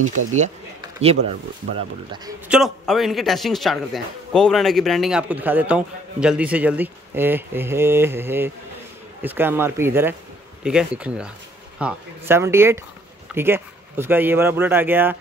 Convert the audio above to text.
कर दिया, ये बड़ा बड़ा बुलेट है। चलो अब इनकी टेस्टिंग स्टार्ट करते हैं। कोक ब्रांड की ब्रांडिंग आपको दिखा देता हूँ जल्दी से जल्दी। ए हे हे हे हे, इसका MRP इधर है, ठीक है, दिख नहीं रहा, हाँ 78, ठीक है। उसका ये वाला बुलेट आ गया।